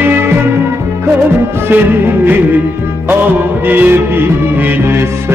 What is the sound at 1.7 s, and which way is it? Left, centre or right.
Music, right.